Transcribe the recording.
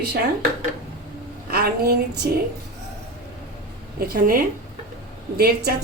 আর নিয়ে নিচ্ছি এখানে 1.5 চা।